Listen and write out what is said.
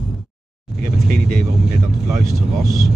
Ik heb echt geen idee waarom ik net aan het fluisteren was.